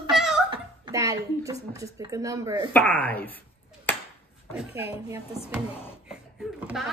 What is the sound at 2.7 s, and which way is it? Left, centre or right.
Speech, centre.